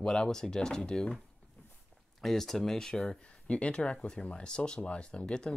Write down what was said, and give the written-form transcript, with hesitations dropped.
What I would suggest you do is to make sure you interact with your mice, socialize them, get them